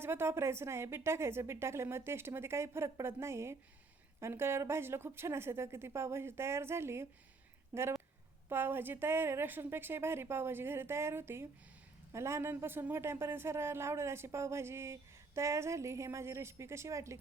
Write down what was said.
अजिबात वापरायचं नाही, बीट टाकायचं. बीट टाकल्यामुळे टेस्टमध्ये काही फरक पडत नाही आणि कलर भाजीला खूप छान असेल. तर किती पावभाजी तयार झाली. गरम पावभाजी तयार आहे. रेस्टॉरंटपेक्षाही भारी पावभाजी घरी तयार होती. लहानांपासून मोठ्यांपर्यंत सर्वांना आवडेल अशी पावभाजी तयार झाली. हे माझी रेसिपी कशी वाटली?